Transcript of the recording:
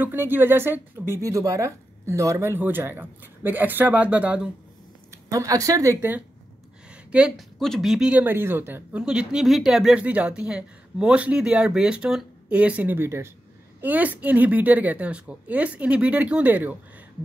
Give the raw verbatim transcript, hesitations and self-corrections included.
रुकने की वजह से बीपी दोबारा नॉर्मल हो जाएगा। मैं एक एक्स्ट्रा बात बता दूं, हम अक्सर देखते हैं कि कुछ बीपी के मरीज़ होते हैं, उनको जितनी भी टैबलेट्स दी जाती हैं mostly they are based on A C E inhibitors। A C E inhibitor कहते हैं उसको। एस इनहिबिटर क्यों दे रहे हो?